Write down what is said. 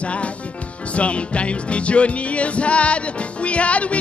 Sad. Sometimes the journey is hard. We had we.